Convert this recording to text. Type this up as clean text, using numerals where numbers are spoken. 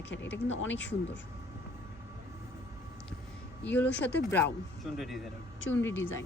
দেখেন, এটা কিন্তু অনেক সুন্দর, ইয়েলোর সাথে ব্রাউন, চুনরি ডিজাইন।